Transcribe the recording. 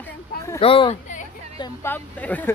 ¿Cómo? Tempante.